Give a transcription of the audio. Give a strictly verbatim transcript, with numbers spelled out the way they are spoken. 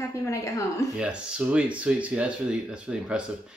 Caffeine when I get home. Yes, sweet, sweet, sweet. That's really, that's really impressive.